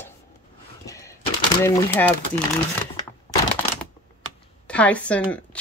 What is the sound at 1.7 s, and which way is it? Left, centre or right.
Speech, centre.